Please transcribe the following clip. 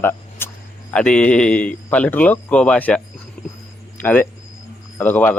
అది పల్లెటూరులో కోభాష, అదే అదొక భాష.